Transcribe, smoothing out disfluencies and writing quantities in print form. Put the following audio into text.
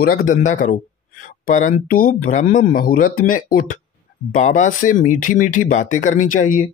गोरख धंधा करो, परंतु ब्रह्म मुहूर्त में उठ बाबा से मीठी मीठी बातें करनी चाहिए।